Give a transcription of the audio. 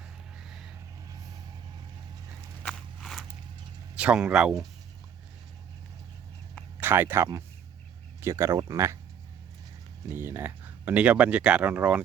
ช่องเรา ถ่ายทำ เกี่ยวกับรถนะ นี่นะ วันนี้ก็บรรยากาศร้อนๆ